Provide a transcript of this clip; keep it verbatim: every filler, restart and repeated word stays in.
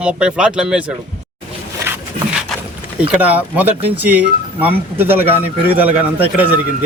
ముప్పై ఫ్లాట్లు అమ్మేశాడు. ఇక్కడ మొదటి నుంచి మా అమ్మ పుట్టుదల కానీ పెరుగుదల కానీ అంతా ఇక్కడే జరిగింది.